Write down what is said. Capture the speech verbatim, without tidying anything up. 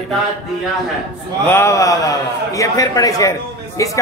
दिया है। वाह वाह वाह वाह, ये फिर पढ़े शेर इसका।